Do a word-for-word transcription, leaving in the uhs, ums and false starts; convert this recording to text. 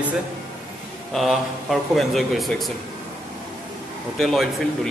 আৰু খুব এনজয় কৰিছোঁ actually. Hotel oil field.